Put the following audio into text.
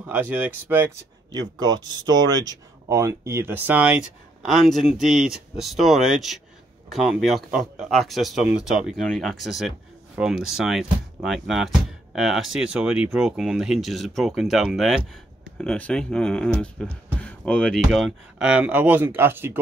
As you'd expect, you've got storage on either side, and indeed the storage can't be accessed from the top. You can only access it from the side like that. I see it's already broken. One of the hinges is broken down there. No, see, no, it's already gone. I wasn't actually